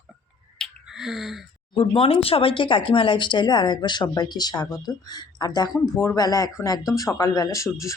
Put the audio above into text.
Good morning সবাইকে, কাকিমা লাইফস্টাইলে আর একবার সবাইকে স্বাগত। আর দেখুন ভোরবেলা, এখন একদম সকালবেলা, সূর্য।